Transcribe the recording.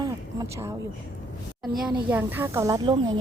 ากมันเช้าอยู่ อันยาในยางท่าเกาลัดลงอย่าง